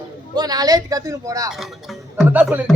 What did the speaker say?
ஓ, நாளே கத்துன்னு போடா. நான் தான் சொல்லிருக்கேன்.